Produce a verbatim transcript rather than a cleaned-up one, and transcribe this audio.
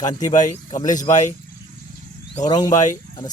કાંતિભાઈ, કમલેશભાઈ, ગૌરંગભાઈ અને.